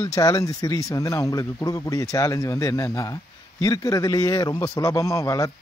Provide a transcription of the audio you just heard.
challenge series வந்து நான் உங்களுக்கு கொடுக்கக்கூடிய சேலஞ்சு வந்து என்னென்னா, இருக்கிறதுலையே ரொம்ப சுலபமாக